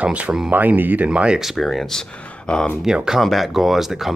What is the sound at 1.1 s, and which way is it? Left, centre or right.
Speech, right.